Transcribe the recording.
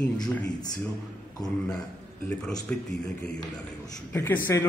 In giudizio con le prospettive che io le avevo suggerito. Perché se lo